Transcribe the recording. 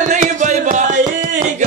باي باي.